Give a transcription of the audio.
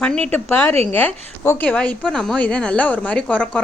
பண்ணிட்டு பாருங்க, ஓகேவா? இப்போ நம்ம இதை நல்லா ஒரு மாதிரி கொர கொர.